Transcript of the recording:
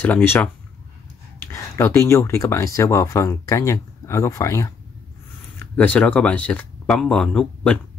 Sẽ làm như sau. Đầu tiên vô thì các bạn sẽ vào phần cá nhân ở góc phải nha. Rồi sau đó các bạn sẽ bấm vào nút bên.